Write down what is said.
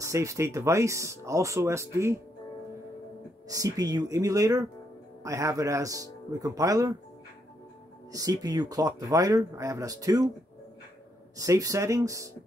Safe state device, also SD. CPU emulator, I have it as recompiler. CPU clock divider, I have it as 2. Safe settings,